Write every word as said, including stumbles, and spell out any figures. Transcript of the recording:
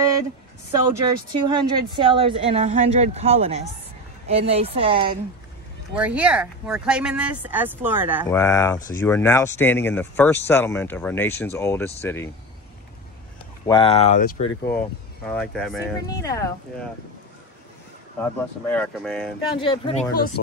Soldiers, two hundred sailors, and a hundred colonists. And they said, we're here. We're claiming this as Florida. Wow. So you are now standing in the first settlement of our nation's oldest city. Wow, that's pretty cool. I like that, man. Super neato. Yeah. God bless America, man. Found you a pretty Wonderful. cool